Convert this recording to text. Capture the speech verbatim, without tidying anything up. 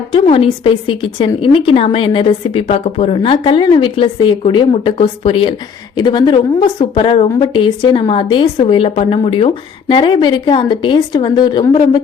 To Moni spicy kitchen. இன்னைக்கு நாம என்ன ரெசிபி பார்க்க போறோம்னா, கல்யாண வீட்டில் செய்யக்கூடிய முட்டைக்கோஸ் பொரியல். இது வந்து ரொம்ப சூப்பராக, ரொம்ப டேஸ்டியாக நம்ம அதே சுவையில் பண்ண முடியும். நிறைய பேருக்கு அந்த டேஸ்ட் வந்து ரொம்ப ரொம்ப.